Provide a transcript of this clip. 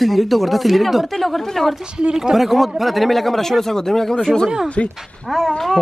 El directo? ¿Cortaste el directo? Lo corté ya el directo. Pará, ¿cómo? Pará, teneme la cámara, yo lo saco, teneme la cámara, yo lo saco. Sí.